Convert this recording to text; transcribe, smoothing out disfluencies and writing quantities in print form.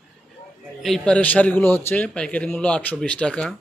এই পারের শাড়িগুলো হচ্ছে পাইকারি মূল্য 820 টাকা।